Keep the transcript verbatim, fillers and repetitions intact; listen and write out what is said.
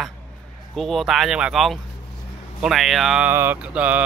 Kubota nha bà con. Con này uh, uh,